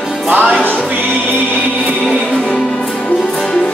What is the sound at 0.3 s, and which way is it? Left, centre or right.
Music, right.